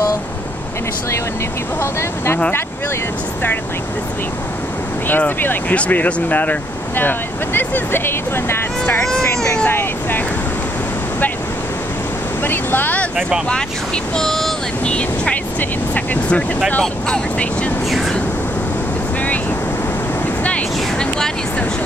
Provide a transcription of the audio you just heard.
Initially when new people hold him, and that really, it just started like this week. It used to be like, It used to be, it doesn't matter. No, yeah. But this is the age when that starts, stranger anxiety starts. But he loves to watch people, and he tries to insert himself in conversations. It's nice. I'm glad he's social.